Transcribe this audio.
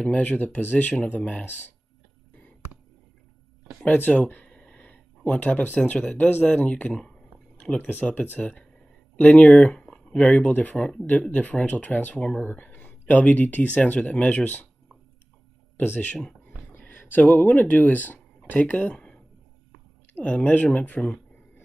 Measure the position of the mass. Right, so one type of sensor that does that, and you can look this up, it's a linear variable differential transformer, or LVDT sensor that measures position. So what we want to do is take a measurement from